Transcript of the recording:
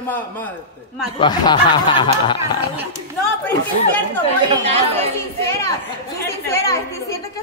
Más. Madura. No, pero es que es cierto, soy sincera, es que siento que